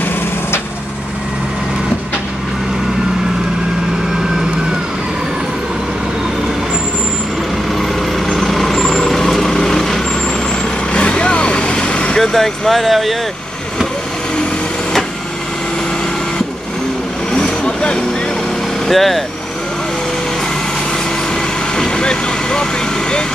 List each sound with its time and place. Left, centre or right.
7.7 s vehicle: centre
10.9 s vehicle: left
12.2 s speech: centre
17.3 s vehicle: centre
18.9 s speech: centre
21.7 s vehicle: centre